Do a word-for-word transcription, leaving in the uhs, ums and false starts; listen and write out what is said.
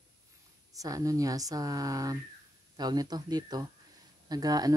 Sa ano niya, sa tawag nito dito, naga ano.